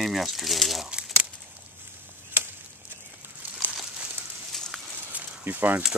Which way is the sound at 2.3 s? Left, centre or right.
Right.